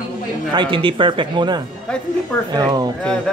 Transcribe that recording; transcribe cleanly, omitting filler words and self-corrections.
Kahit hindi perfect muna. Kahit hindi perfect. Oh, okay.